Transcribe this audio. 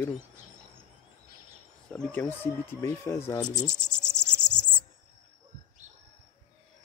Sabe que é um cibite bem pesado, viu?